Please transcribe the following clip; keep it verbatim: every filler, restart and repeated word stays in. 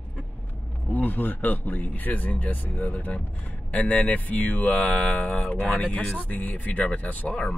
Lily, you should have seen Jesse the other time. And then if you uh, want to use the, if you drive a Tesla or